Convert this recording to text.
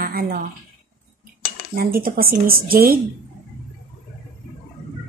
Ano, nandito po si Miss Jade.